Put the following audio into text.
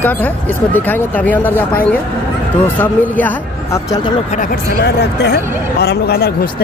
Cut है, इसको दिखाएंगे तभी अंदर जा पाएंगे। तो सब मिल गया है, अब चलते हम लोग फटाफट सामान रखते हैं और हम लोग अंदर घुसते।